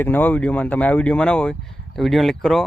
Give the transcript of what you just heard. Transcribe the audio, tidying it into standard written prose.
એક નવા વિડીયોમાં. તમે આ વિડીયોમાં ન હોય તો વિડીયો લાઈક કરો.